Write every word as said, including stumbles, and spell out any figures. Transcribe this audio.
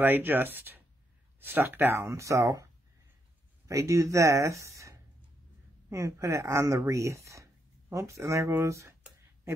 I just stuck down. So if I do this, let me put it on the wreath. Oops, and there goes my